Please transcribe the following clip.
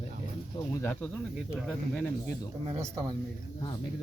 એમ તો હું જાતો હતો ને ગીર તો મેં એને એમ કીધું. તમે રસ્તામાં જ મળ્યા? હા, મેં કીધું.